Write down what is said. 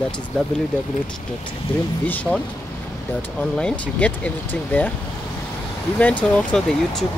That is www.dreamvision.online. You get everything there. Even to also the YouTube,